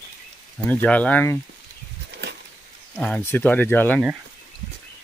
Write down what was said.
Ini jalan. Nah, di situ ada jalan ya.